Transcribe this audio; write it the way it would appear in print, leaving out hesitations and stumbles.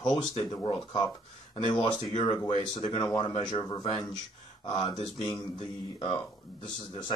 Hosted the World Cup, and they lost to Uruguay, so they're going to want a measure of revenge. This being this is the